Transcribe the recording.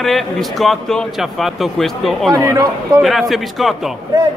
Biscotto ci ha fatto questo onore. Grazie Biscotto.